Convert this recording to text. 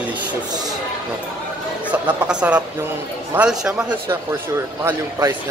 Delicious. No? Napakasarap yung mahal siya for sure. Mahal yung price niya.